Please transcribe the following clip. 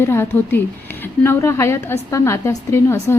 राहत होती. नवरा हयात असताना त्या स्त्रीनं.